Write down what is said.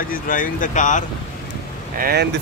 Is driving the car and this.